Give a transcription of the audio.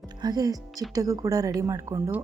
ಹಾಗೆ ಚಿಟ್ಟೆಗೂ ಕೂಡ ರೆಡಿ ಮಾಡಿಕೊಂಡು.